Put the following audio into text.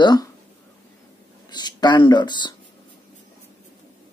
The standards.